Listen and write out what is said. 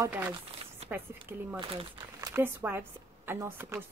Mothers, specifically mothers, these wipes are not supposed.